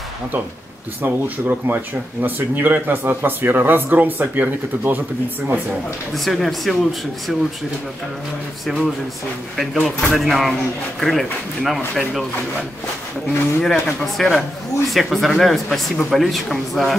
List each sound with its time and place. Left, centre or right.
1.0 s speech: right
6.1 s speech: centre
8.6 s speech: centre
13.6 s speech: centre